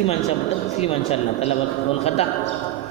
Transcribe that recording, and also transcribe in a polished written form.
माणसाबद्दल, दुसरी माणसांना तलब वल खता.